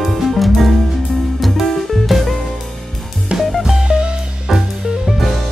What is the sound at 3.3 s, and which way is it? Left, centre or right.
Music, right.